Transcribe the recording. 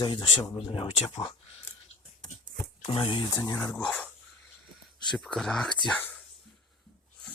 Zejdą się, bo będą miały ciepło. Mają jedzenie nad głową. Szybka reakcja.